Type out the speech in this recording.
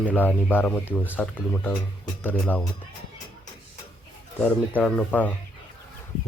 आणि बारामतीवर 60 किलोमीटर उत्तरेला आहोत. तर मित्रांनो, पहा.